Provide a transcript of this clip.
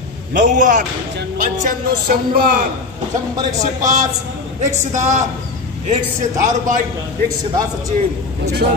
90, 95, 100, 100, 105, 110, 110 रुपये, 110 सचिन.